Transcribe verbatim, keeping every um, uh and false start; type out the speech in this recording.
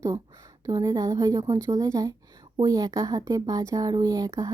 তো তোমাদের দাদাভাই যখন চলে যায়, ওই একা হাতে বাজার, ওই একা।